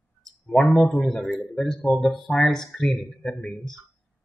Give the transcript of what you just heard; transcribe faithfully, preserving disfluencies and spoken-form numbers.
One more tool is available, that is called the file screening. That means